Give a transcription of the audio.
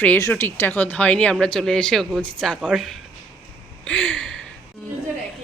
ফ্রেশও ঠিকঠাক হয়নি, আমরা চলে এসে ওকে বলছি চা কর।